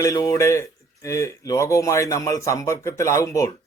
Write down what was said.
ിലൂടെ ലോകവുമായി നമ്മൾ സമ്പർക്കത്തിലാകുമ്പോൾ.